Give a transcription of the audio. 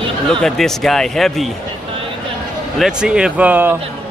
Look at this guy, heavy. Let's see if